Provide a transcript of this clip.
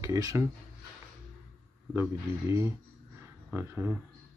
WDD.